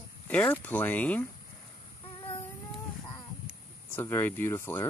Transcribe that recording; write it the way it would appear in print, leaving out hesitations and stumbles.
Airplane? It's a very beautiful airplane.